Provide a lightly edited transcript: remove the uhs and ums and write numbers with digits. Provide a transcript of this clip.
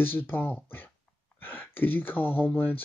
This is Paul. Could you call Homeland